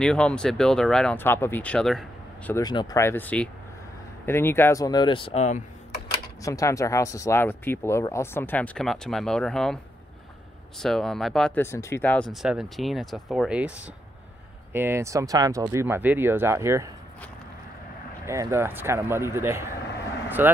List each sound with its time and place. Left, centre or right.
0.0 s speech: centre
2.5 s speech: centre
6.4 s speech: centre
10.8 s speech: centre
18.2 s speech: centre